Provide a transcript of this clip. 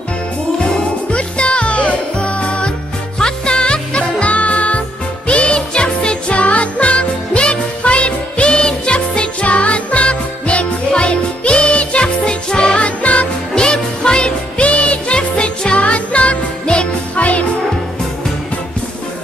Хөлөө өргөөд холоо алхнаа. Би жагсаж чадна. 1 2 би жагсаж чадна. 1 2 би жагсаж чадна. 1 2 би жагсаж чадна. 1 2.